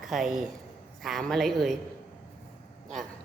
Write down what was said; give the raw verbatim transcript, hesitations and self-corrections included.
ไข่สามอะไรเอ่ย อ่ะ